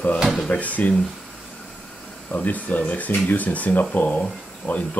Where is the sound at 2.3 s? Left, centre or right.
Left.